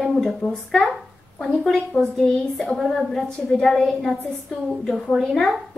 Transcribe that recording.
Do Polska. O několik později se oba dva bratři vydali na cestu do Cholína.